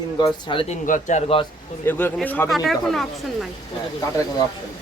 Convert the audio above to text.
3 গজ, 3.5 গজ, 4 গজ, এগুলো কিন্তু সবই নিতে হবে। কাটার কোনো অপশন নাই। হ্যাঁ, কাটার কোনো অপশন।